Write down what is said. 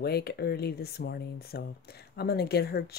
Awake early this morning, so I'm gonna get her.